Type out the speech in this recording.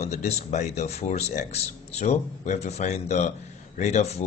On the disk by the force X. So we have to find the rate of